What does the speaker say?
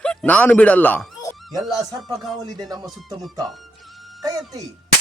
ನಾನು ಬಿಡಲ್ಲ. ಎಲ್ಲ ಸರ್ಪಗಾವಲಿದೆ ನಮ್ಮ ಸುತ್ತಮುತ್ತ. ಕೈ ಎತ್ತಿ.